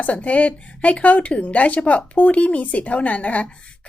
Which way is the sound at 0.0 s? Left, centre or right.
Left.